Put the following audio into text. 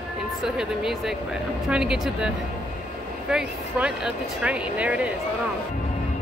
And still hear the music, but I'm trying to get to the very front of the train. There it is. Hold on.